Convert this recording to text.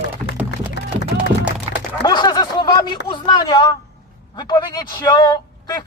Muszę ze słowami uznania wypowiedzieć się o tych,